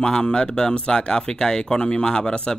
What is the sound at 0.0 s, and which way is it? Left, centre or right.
Speech, left.